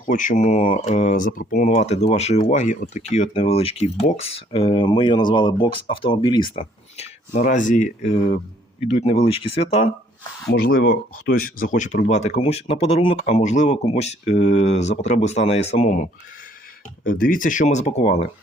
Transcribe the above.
Хочемо запропонувати до вашої уваги отакий от невеличкий бокс. Ми його назвали бокс автомобіліста. Наразі йдуть невеличкі свята. Можливо, хтось захоче придбати комусь на подарунок, а можливо, комусь за потреби стане і самому. Дивіться, що ми запакували.